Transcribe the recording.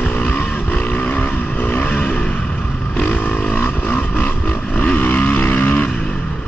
(no speech)